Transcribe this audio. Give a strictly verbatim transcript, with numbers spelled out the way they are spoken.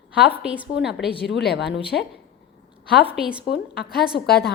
Half teaspoon આપણે જીરું લેવાનું છે. હાફ ટીસ્પૂન આખા સૂકા ધાણા.